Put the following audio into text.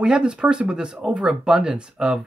We have this person with this overabundance of